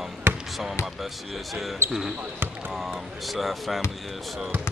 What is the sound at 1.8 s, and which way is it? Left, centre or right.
Speech, right.